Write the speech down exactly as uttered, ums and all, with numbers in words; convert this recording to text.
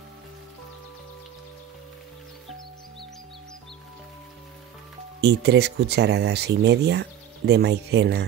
Y tres cucharadas y media de maicena.